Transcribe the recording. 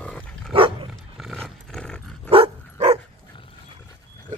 (no speech)